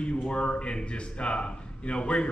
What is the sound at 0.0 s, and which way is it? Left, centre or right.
A man's voice, left.